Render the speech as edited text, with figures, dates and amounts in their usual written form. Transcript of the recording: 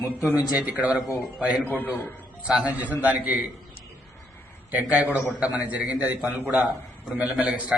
ముత్తూరు నుంచి అయితే ఇక్కడ వరకు 15 కోట్లు శాంక్షన్ చేసాం. దానికి టెంకాయ కూడా కొట్టడం అనేది జరిగింది. అది పనులు కూడా ఇప్పుడు మెల్లమెల్లగా స్టార్ట్.